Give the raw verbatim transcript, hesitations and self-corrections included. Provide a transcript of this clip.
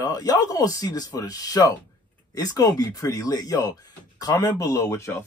Y'all, y'all gonna see this for the show. It's gonna be pretty lit. Yo, comment below what y'all